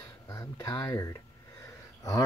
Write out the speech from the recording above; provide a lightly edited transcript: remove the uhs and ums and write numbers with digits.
I'm tired. All